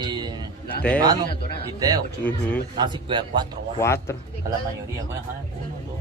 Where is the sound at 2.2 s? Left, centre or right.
Centre.